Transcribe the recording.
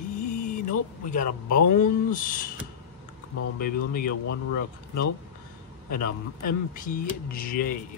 Nope, we got a Bones. Come on, baby, let me get one rook. Nope. And a MPJ.